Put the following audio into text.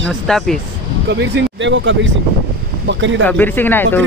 नुसता पीस. कबीर सिंग देखो, कबीर सिंग बकरी. कबीर सिंग नाही तो.